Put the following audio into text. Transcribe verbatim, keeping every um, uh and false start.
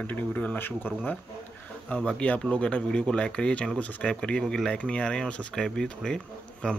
Continue video डालना शुरू करूँगा। बाकी आप लोग है ना वीडियो को लाइक करिए, चैनल को सब्सक्राइब करिए, क्योंकि लाइक नहीं आ रहे हैं और सब्सक्राइब भी थोड़े कम।